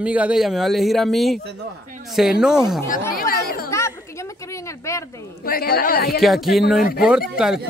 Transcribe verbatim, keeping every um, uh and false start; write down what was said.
Amiga de ella me va a elegir a mí, se enoja. Se enoja. Porque yo me quiero ir en el verde. Es que aquí no importa el